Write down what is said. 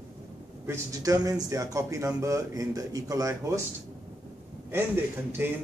which determines their copy number in the E. coli host, and they contain